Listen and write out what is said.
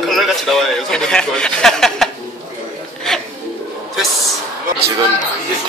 칼날같이 나와야 여성분이 좋아하지. 됐어. 지금.